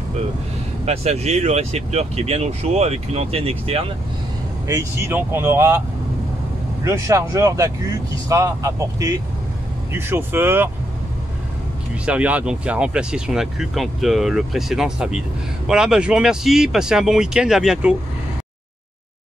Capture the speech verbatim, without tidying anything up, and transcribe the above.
euh, passager, le récepteur qui est bien au chaud avec une antenne externe. Et ici donc on aura le chargeur d'accu qui sera à portée du chauffeur, qui lui servira donc à remplacer son accu quand euh, le précédent sera vide. Voilà, bah, je vous remercie, passez un bon week-end et à bientôt.